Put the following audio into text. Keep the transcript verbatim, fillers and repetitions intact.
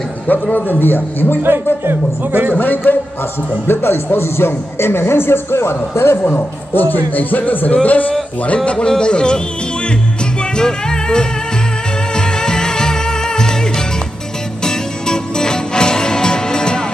veinticuatro horas del día y muy pronto con consultorio médico a su completa disposición. Emergencias Cóbano, teléfono ochenta y siete cero tres, cuarenta cuarenta y ocho.